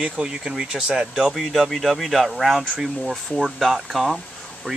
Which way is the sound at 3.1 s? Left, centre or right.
Centre.